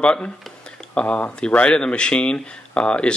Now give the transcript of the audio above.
Button. The right of the machine is